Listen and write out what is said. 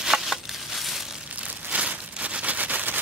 (no speech)